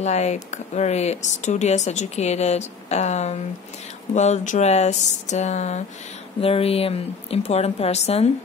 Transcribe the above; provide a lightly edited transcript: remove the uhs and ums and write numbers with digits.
Like very studious, educated, well-dressed, very important person.